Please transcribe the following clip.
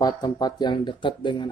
Tempat-tempat yang dekat dengan.